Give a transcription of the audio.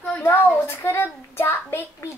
No, it's gonna make me.